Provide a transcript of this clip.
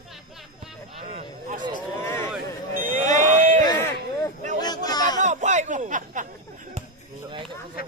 Nek uripan apa iku?